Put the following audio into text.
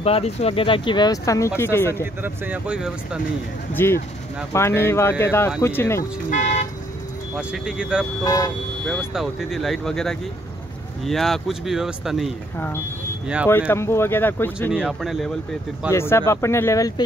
बारिश वगैरह की व्यवस्था नहीं की गई है क्या? की तरफ से यहाँ कोई व्यवस्था नहीं है जी। पानी वगैरह कुछ नहीं, कुछ नहीं है। और सिटी की तरफ तो व्यवस्था होती थी लाइट वगैरह की, यहाँ कुछ भी व्यवस्था नहीं है। हाँ, यहाँ कोई तंबू वगैरह कुछ भी नहीं, अपने लेवल पे तिरपाल ये सब अपने लेवल पे।